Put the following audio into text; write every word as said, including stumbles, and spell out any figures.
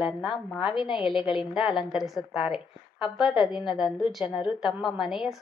ಮಾವಿನ ಎಲೆಗಳಿಂದ ಅಲಂಕರಿಸುತ್ತಾರೆ. ಹಬ್ಬದ ದಿನದಂದು ಜನರು ತಮ್ಮ ಮನೆಯ.